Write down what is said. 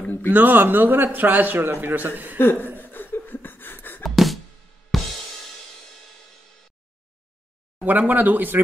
No, I'm not gonna trash Jordan Peterson. What I'm gonna do is